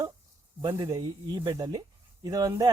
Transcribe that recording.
ಬಂದಿದೆ ಈ ಬೆಡ್ಡಲ್ಲಿ. ಇದು ಒಂದೇ.